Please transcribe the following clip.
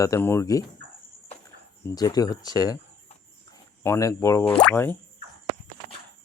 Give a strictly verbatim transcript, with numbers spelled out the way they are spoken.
জাতের মুরগি, যেটি হচ্ছে অনেক বড় বড় হয়।